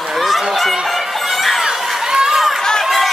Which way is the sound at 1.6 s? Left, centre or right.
Centre.